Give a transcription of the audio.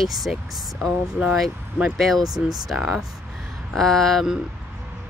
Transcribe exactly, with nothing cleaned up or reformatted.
Basics of like my bills and stuff. Um,